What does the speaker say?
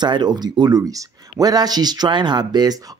Side of the Oloris, whether she's trying her best.